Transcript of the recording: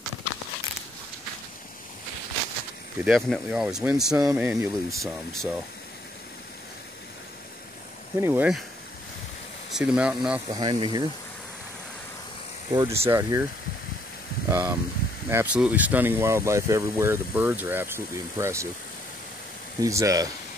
You definitely always win some and you lose some. So anyway, see the mountain off behind me here. Gorgeous out here. Absolutely stunning wildlife everywhere. The birds are absolutely impressive. These